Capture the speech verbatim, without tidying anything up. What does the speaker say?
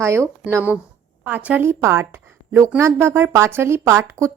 নমঃ। পাঁচালি পাঠ। লোকনাথ বাবার পাঁচালি পাঠ।